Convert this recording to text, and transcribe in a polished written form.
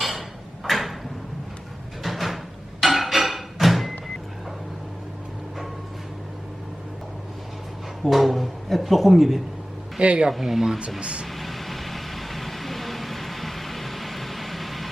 Oo, et lokum gibi. Ev yapımı mantımız.